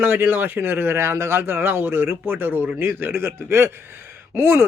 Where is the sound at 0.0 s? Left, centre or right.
Right.